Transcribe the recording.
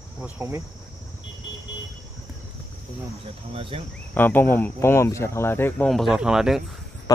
Bo songmi. Bongbong bisa thangla jing. Bongbong bisa thangla ding, bongbong bazar thangla ding.